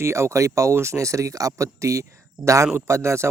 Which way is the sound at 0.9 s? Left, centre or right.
Right.